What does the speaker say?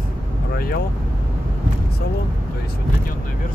Royal салон, то есть удлиненная версия.